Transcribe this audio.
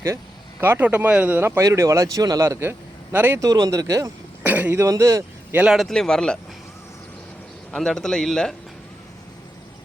காற்றோட்டமாக இருந்ததுன்னா பயிருடைய வளர்ச்சியும் நல்லாயிருக்கு. நிறைய தூர் வந்திருக்கு. இது வந்து எல்லா இடத்துலையும் வரல, அந்த இடத்துல இல்லை.